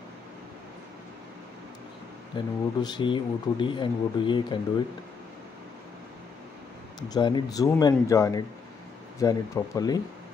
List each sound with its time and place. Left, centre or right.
2.3 s speech: centre
7.0 s speech: centre